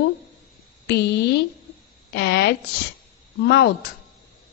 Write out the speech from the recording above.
T H, mouth.